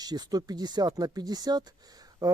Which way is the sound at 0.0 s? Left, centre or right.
Right.